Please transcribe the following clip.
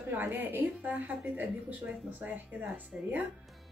عليها إيه، فحبيت اديكم شوية نصايح كده على السريع.